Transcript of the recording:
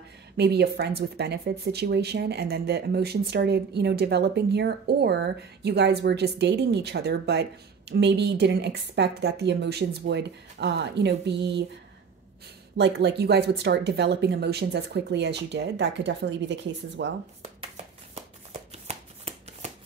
Maybe a friends with benefits situation, and then the emotions started, you know, developing here, or you guys were just dating each other, but maybe didn't expect that the emotions would, you know, be like you guys would start developing emotions as quickly as you did. That could definitely be the case as well.